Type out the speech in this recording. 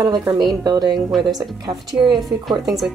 Kind of like our main building where there's like a cafeteria, food court, things like